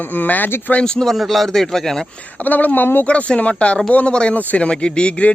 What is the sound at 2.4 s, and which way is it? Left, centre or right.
Speech, left.